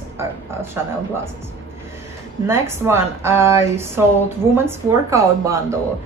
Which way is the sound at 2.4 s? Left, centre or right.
Centre.